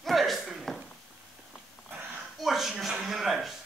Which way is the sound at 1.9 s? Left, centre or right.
Right.